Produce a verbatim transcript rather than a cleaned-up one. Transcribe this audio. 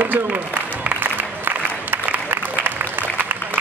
張喎。